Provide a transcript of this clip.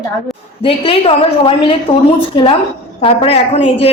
দেখলেই তো আমরা সবাই মিলে তরমুজ খেলাম। তারপরে এখন এই যে।